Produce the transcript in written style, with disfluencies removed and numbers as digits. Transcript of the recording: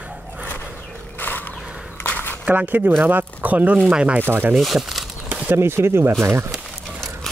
กำลังคิดอยู่นะว่าคนรุ่นใหม่ๆต่อจากนี้ จะมีชีวิตอยู่แบบไหนอะ